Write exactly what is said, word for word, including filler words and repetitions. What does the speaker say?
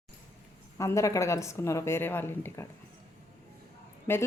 అందరు అక్కడ కలుసుకున్నారు వేరే వాళ్ళ ఇంటికాడ. మెల్ల.